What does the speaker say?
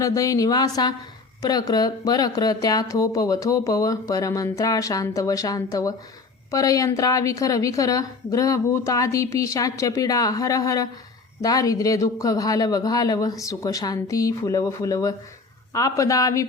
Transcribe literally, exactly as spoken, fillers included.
हृदय निवासा. प्रक्र परक्रत्या थोपव थोपव, परमंत्रा शांतव शांतव. परयंत्रा विखर विखर, ग्रहभूतादी पिशाच पीडा हर हर. दारिद्र्य दुःख घालव घालव, सुख शांती फुलव फुलव. आपदा.